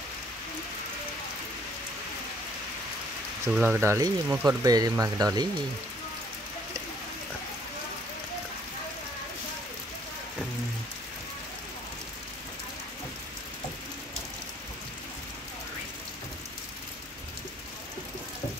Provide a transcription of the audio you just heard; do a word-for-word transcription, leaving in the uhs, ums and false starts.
สุลกดอลีมันคนเบรีมากดอลี